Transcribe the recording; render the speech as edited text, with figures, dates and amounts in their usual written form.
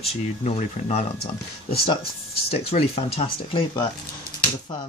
You'd normally print nylons on. The stuff sticks really fantastically, but with a firm